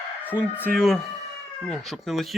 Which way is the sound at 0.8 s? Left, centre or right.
Centre.